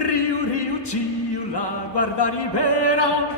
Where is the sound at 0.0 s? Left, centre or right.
Left.